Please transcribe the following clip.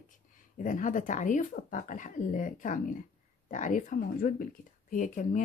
إذا هذا تعريف الطاقة الكامنة، تعريفها موجود بالكتاب، هي كمية.